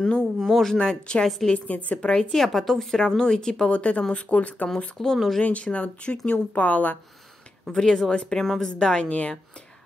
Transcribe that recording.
Ну, можно часть лестницы пройти, а потом все равно идти по вот этому скользкому склону. Женщина вот чуть не упала, врезалась прямо в здание.